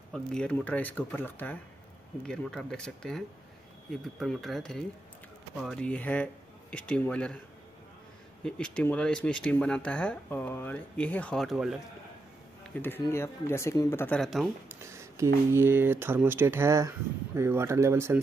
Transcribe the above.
और gear motor इसके ऊपर लगता है। गियर मोटर आप देख सकते हैं, ये विपर मोटर है 3। और ये है स्टीम बॉयलर, ये स्टीम बॉयलर इसमें स्टीम बनाता है। और ये है हॉट बॉयलर, ये देखेंगे आप, जैसे कि मैं बताता रहता हूँ कि ये थर्मोस्टेट है, ये वाटर लेवल।